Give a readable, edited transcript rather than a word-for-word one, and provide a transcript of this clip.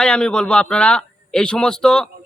তাই আমি বলবো আপনারা এই সমস্ত।